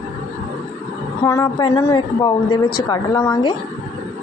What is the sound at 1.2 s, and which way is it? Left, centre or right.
A woman's voice, centre.